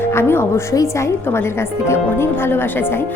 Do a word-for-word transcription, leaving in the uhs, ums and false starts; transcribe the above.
আমি অবশ্যই চাই তোমাদের কাছ থেকে অনেক ভালোবাসা চাই।